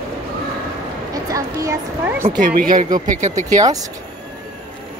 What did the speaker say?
It's Althea's first. Okay, we gotta go pick at the kiosk.